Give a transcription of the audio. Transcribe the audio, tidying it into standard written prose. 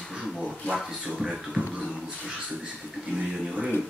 Скажу, бо вартість цього проекту приблизно близько 65 мільйонів гривень.